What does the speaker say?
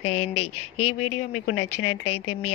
చేయండి. ఈ వీడియో మీకు నచ్చినట్లయితే మీ